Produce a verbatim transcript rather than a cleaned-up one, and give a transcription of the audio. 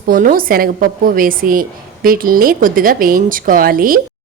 Spoon శనగపప్పు వేసి వీటిని కొద్దిగా వేయించుకోవాలి.